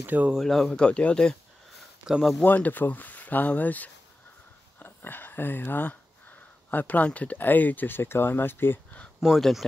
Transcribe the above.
I got the other, got my wonderful flowers. There you are. I planted ages ago. I must be more than